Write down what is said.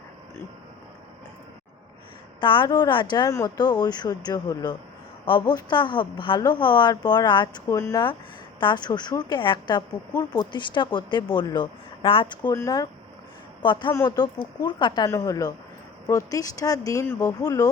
তারও রাজার মতো ঐশ্বর্য হলো। অবস্থা ভালো হওয়ার পর রাজকন্যা তার শ্বশুরকে একটা পুকুর প্রতিষ্ঠা করতে বলল। রাজকন্যার কথা মতো পুকুর কাটানো হলো। প্রতিষ্ঠার দিন বহু লোক।